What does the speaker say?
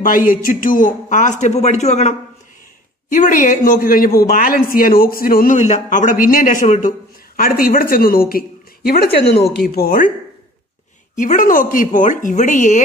By H2O. ആ step പഠിച്ചു വെക്കണം. ഇവിടെ നോക്കിക്കഴിഞ്ഞപ്പോൾ ബാലൻസ് ചെയ്യാൻ ഓക്സിജൻ ഒന്നുമില്ല. അവിടെ പിന്നെയും രക്ഷപ്പെട്ടു. അടുത്ത് ഇവിടെ ചെന്ന് നോക്കി. ഇവിടെ നോക്കിയപ്പോൾ ഇവിടെ.